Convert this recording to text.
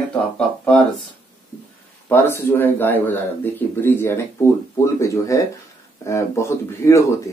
तो आपका पर्स जो है गायब हो जाएगा। देखिए ब्रिज यानी पुल, पुल पे जो है बहुत भीड़ होती है।